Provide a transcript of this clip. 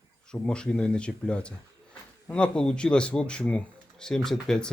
Щоб машиною не чіплятися. Вона получилась в общем 75.